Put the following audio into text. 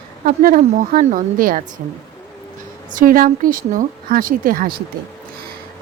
আপনারা মহানন্দে আছেন। শ্রীরামকৃষ্ণ হাসিতে হাসিতে।